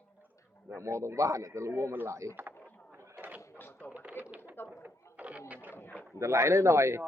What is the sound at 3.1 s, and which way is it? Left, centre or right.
Mechanisms, right.